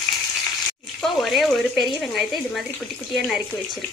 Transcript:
இப்போ ஒரே ஒரு பெரிய வெங்காயத்தை இது மாதிரி குட்டி குட்டியாக நறுக்கி வச்சுருக்கேன்.